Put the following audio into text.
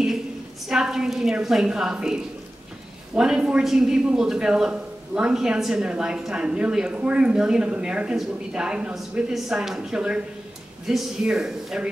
Stop drinking airplane coffee. 1 in 14 people will develop lung cancer in their lifetime. Nearly 250,000 of Americans will be diagnosed with this silent killer this year. Every